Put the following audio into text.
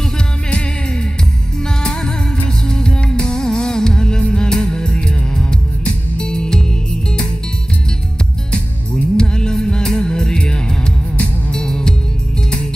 சுகமே நான் அங்கு சுகமா நலம் நலமறியாவல் உன் நலம் நலமறியாவல்.